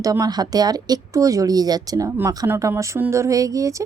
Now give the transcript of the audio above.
তো আমার হাতে আর একটুও জড়িয়ে যাচ্ছে না, মাখানোটা আমার সুন্দর হয়ে গিয়েছে।